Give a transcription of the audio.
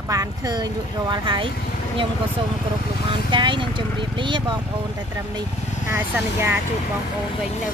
បានឃើញរួចរាល់ហើយខ្ញុំក៏សូមគោរពលំអរកាយនិងជម្រាបលាបងប្អូនតែត្រឹមនេះហើយសន្យាជួបបងប្អូនវិញនៅ។